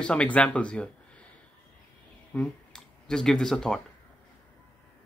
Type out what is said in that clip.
Some examples here. Just give this a thought.